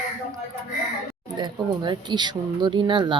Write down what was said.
দেখো বন্ধুরা, কি সুন্দরই না।